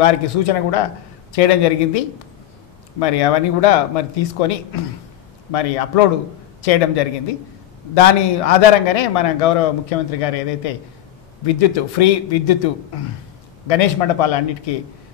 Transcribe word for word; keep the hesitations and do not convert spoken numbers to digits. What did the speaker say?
వారికి సూచన కూడా చేయడం జరిగింది. మరి అవన్నీ కూడా మరి తీసుకొని మరి అప్లోడ్ చేయడం జరిగింది. దాని ఆధారంగానే మన గౌరవ ముఖ్యమంత్రి గారు ఏదైతే విద్యుత్ ఫ్రీ విద్యుత్ గణేష్ మండపాలన్నిటికీ.